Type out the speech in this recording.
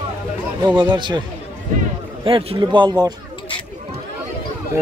O kadar şey. Her türlü bal var.